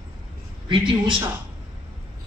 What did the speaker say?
PT Usha.